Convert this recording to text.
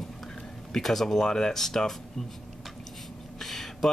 because of a lot of that stuff. But